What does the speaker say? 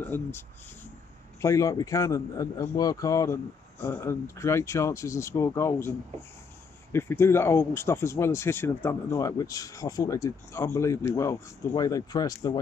And play like we can and work hard and create chances and score goals. And if we do that horrible stuff as well as Hitchin have done tonight, which I thought they did unbelievably well, the way they pressed, the way